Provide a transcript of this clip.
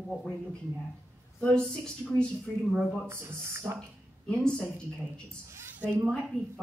What we're looking at. Those 6 degrees of freedom robots are stuck in safety cages. They might be.